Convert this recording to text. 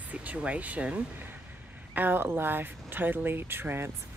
Situation, our life totally transformed.